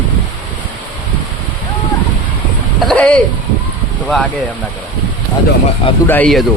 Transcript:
અલે વાગે એમ ના કરે. આ જો આ તું ડાઈ જો.